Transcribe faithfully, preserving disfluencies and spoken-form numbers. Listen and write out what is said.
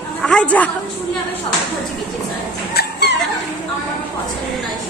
আয় যা। শুনলে আমার সব ভর্তি বেঁচে যায়। আমার পছন্দ নাই।